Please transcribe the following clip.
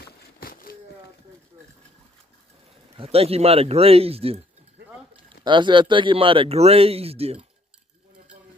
Yeah, I think so. I think he might have grazed him. Huh? I said, I think he might have grazed him.